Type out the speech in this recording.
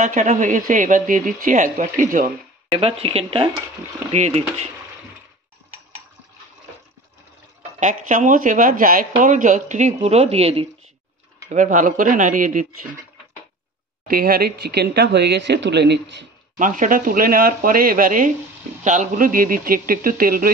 ছাড়া হয়ে গেছে। এবার দিয়ে দিচ্ছি এক বাটি জল। এবার চিকেনটা দিয়ে দিচ্ছি। এক চামচ এবার জায়ফল জয়ত্রী গুঁড়ো দিয়ে দিচ্ছি। এবার ভালো করে নাড়িয়ে দিচ্ছি। তেহারির চিকেনটা হয়ে গেছে, তুলে নিচ্ছি। মাংসটা তুলে নেওয়ার পরে এবারে চালগুলো দিয়ে দিচ্ছি। একটু একটু তেল।